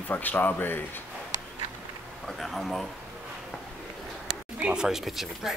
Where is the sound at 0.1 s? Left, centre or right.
Left.